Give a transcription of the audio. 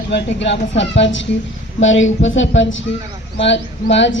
అటువంటి గ్రామ సర్పంచ్కి మరియు ఉప సర్పంచ్కి, మాజీ.